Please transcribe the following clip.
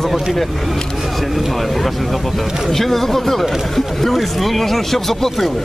Заплатили? Ще не знаю, поки що не заплатив. Ще не заплатили? Дивись, ну нужно, щоб заплатили.